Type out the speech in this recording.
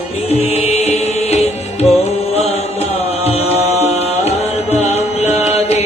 ও আমার বাংলাদেশ।